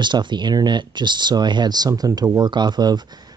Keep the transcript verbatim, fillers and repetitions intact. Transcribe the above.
Just off the internet, just so I had something to work off of.